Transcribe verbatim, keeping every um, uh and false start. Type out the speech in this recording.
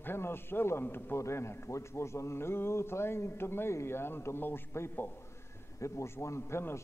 Penicillin to put in it, which was a new thing to me and to most people. It was when penicillin